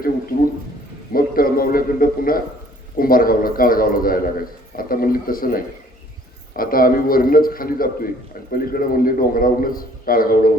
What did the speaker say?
उतरून मग तळमावल्याकडं पुन्हा कुंभारगावला, काळगावला जायला लागायचं. आता म्हणले तसं नाही, आता आम्ही वरूनच खाली जातोय आणि पलीकडे म्हणले डोंगरावरूनच काळगावला.